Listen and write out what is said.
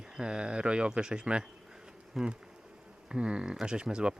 Rojowy żeśmy złapali.